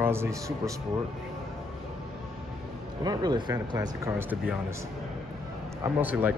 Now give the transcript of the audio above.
Super Sport. I'm not really a fan of classic cars, to be honest. I mostly like